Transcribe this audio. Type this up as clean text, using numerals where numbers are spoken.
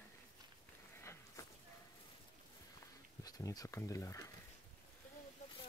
Станица Канделяр.